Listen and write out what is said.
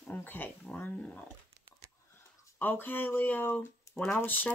Okay, one. Okay, Leo. When I was